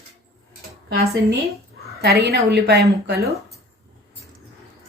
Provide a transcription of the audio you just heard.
కాసిన్ని తరిగిన ఉల్లిపాయ ముక్కలు.